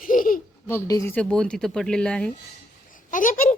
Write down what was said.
बघ, डेझीचं बोन तिथं पडलेलं आहे. अरे पण.